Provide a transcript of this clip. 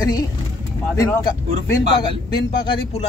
बिनपगारी फुला.